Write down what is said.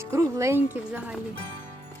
Кругленькі взагалі.